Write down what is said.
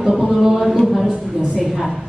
Atau pengelola itu harus juga sehat.